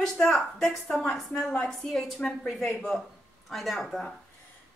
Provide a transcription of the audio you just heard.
Wish that Dexta might smell like CH Men Privé, but I doubt that.